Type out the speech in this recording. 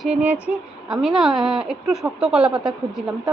নিয়েছি। আমি না একটু শক্ত কলা পাতা খুঁজছিলাম। তা।